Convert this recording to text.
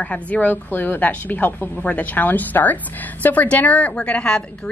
Have zero clue. That should be helpful before the challenge starts. So for dinner, we're gonna have